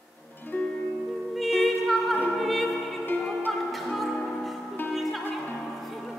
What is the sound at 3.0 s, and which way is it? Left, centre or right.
Music, left.